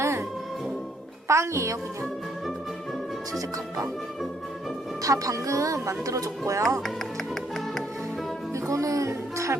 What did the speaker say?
빵이에요, 그냥. 채색한 빵. 다 방금 만들어졌고요. 이거는 잘